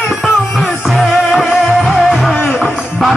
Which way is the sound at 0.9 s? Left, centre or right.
Centre.